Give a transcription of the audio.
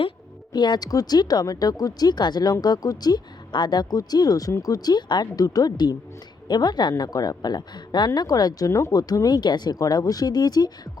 পেঁয়াজ কুচি, টমেটো কুচি, কাঁচা লঙ্কা কুচি, আদা কুচি, রসুন কুচি আর দুটো ডিম। এবার রান্না করার পালা। রান্না করার জন্য প্রথমেই গ্যাসে কড়া বসিয়ে দিয়েছি।